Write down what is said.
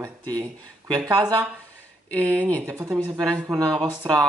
Fumetti qui a casa. E niente, fatemi sapere anche una vostra